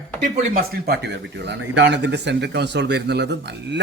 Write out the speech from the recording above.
അടിപൊളി muslin party wear ബിറ്റുകളാണ്. ഇതാണ് ഇതിന്റെ സെന്റർ കൺസോൾ വരുന്നുള്ളത്. നല്ല